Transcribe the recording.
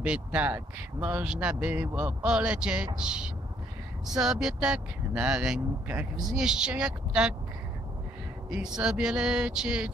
By tak można było polecieć, sobie tak na rękach wznieść się jak ptak i sobie lecieć.